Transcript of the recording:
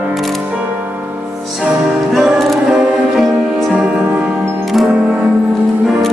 사랑하기 때문에.